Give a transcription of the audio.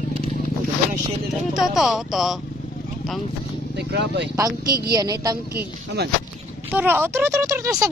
Ito. Tangkig yan, ay tangkig. Aman. Tara, oh, tara, tara, tara, tara. Sa.